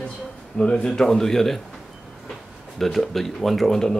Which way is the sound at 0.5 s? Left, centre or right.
Centre.